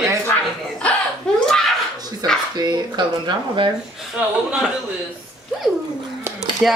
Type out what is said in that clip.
She's so scared. Cover drama, baby. So what we gonna do is. Yeah.